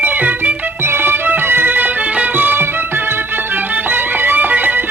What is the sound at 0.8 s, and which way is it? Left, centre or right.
Music, right.